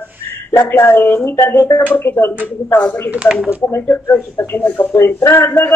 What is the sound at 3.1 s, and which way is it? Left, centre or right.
Speech, centre.